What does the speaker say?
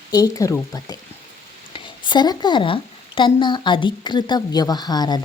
ಏಕರೂಪತೆ. ಸರಕಾರ ತನ್ನ ಅಧಿಕೃತ ವ್ಯವಹಾರದ.